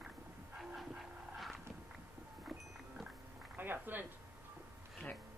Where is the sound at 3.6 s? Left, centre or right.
Right.